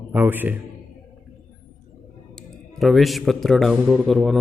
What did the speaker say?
આવશે. પ્રવેશપત્ર ડાઉનલોડ કરવાનો.